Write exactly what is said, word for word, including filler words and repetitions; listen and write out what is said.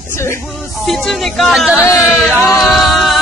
비춥니까? 간단하지. 아.